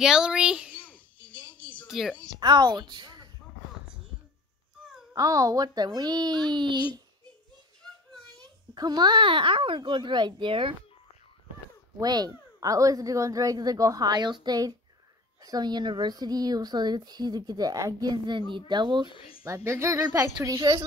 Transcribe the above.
Gallery, they're out. Oh, what the wee. Come on, I want to go right there. Wait, I was going to the Ohio State, some university, so they see to get the Aggies and the Devils. Like, Pack 20.